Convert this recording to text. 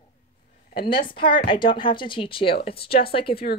And this part I don't have to teach you. It's just like if you were